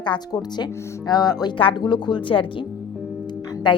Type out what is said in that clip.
কাজ করছে, ওই কাঠগুলো খুলছে আর কি। তাই।